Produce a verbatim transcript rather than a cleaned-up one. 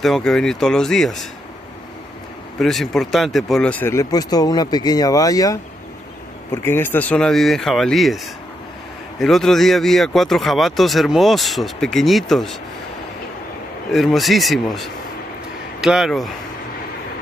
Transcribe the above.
Tengo que venir todos los días, pero es importante poderlo hacer. Le he puesto una pequeña valla porque en esta zona viven jabalíes. El otro día vi a cuatro jabatos hermosos, pequeñitos, hermosísimos. Claro,